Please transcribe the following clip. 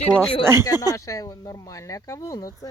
Класне. Чернігівське наше нормальне, а кавун, оце.